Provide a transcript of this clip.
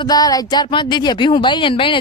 આજ 4-5 દી થયા ભીહું બાઈને ને બાઈને.